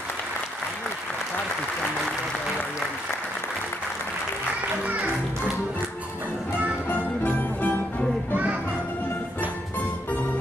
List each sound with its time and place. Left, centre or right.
4.8 s music: right
6.9 s music: left